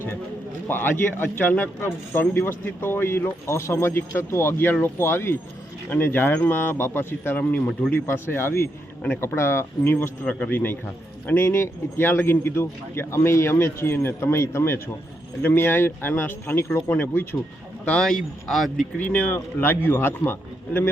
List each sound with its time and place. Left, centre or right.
0.7 s speech: left
7.7 s speech: centre
8.1 s a man's voice: left
16.9 s a man's voice: left
17.8 s speech: centre
18.9 s a man's voice: left